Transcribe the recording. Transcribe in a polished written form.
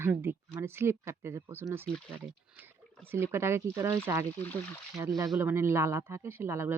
দিক মানে স্লিপ কাটতেছে, প্রচণ্ড স্লিপ কাটে। স্লিপ কাটে আগে কী করা হয়েছে, আগে কিন্তু ফেলনাগুলো মানে লালা থাকে, সেই লালাগুলো।